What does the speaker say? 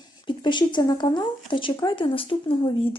Підпишіться на канал та чекайте наступного відео.